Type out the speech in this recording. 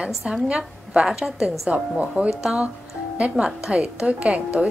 Xám ngắt, vã ra từng giọt mồ hôi to. Nét mặt thầy tôi càng tối.